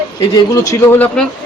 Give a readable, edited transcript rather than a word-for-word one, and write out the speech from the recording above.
এই যে এগুলো ছিল হলো আপনার।